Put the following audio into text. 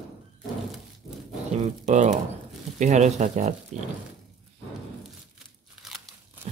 Simple, tapi harus hati-hati.